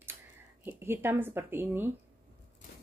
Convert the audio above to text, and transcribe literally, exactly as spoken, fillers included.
Hitam seperti ini.